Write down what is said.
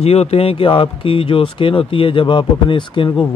ये होते हैं कि आपकी जो स्किन होती है, जब आप अपने स्किन को